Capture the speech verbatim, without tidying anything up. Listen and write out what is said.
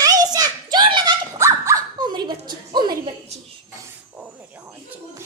ऐसा जोर लगा के, ओ, ओ, ओ मेरी बच्ची, ओ मेरी बच्ची, ओ मेरे हाथ।